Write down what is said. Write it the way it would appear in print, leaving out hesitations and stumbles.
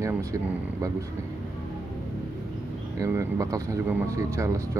Mesin bagus nih. Ini bakalnya juga masih Charles.